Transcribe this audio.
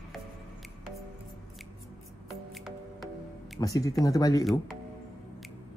Masa dia tengah terbalik tu.